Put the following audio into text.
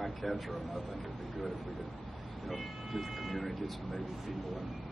Eye catcher, and I think it'd be good if we could, get the community, get some maybe people and.